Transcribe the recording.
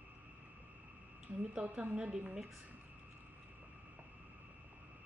Ini taucangnya di mix.